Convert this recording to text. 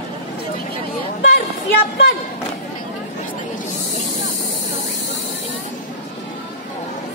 Persiapan.